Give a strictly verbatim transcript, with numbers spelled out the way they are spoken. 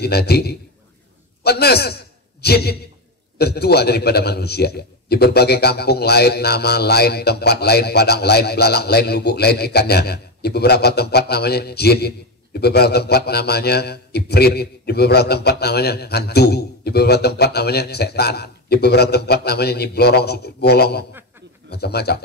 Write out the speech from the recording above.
Jinnati wannas, jin tertua daripada manusia. Di berbagai kampung lain nama, lain tempat, lain padang, lain belalang, lain lubuk, lain ikannya. Di beberapa tempat namanya jin, di beberapa tempat namanya ifrit, di beberapa tempat namanya hantu, di beberapa tempat namanya setan, di beberapa tempat namanya nyiblorong, bolong, macam-macam.